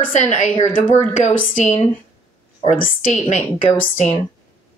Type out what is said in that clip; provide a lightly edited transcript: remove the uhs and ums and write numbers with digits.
I hear the word ghosting or the statement ghosting.